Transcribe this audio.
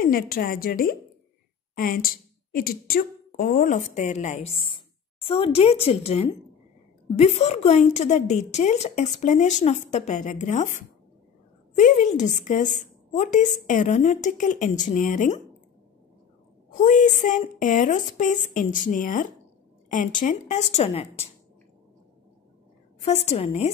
In a tragedy, and it took all of their lives. So, dear children, before going to the detailed explanation of the paragraph, we will discuss what is aeronautical engineering, who is an aerospace engineer and an astronaut. First one is